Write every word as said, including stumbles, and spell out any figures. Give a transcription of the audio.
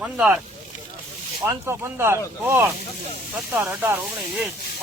પંદર, પાંચસો પંદર, સોળ, સત્તર, અઢાર, ઓગણીસ, વીસ.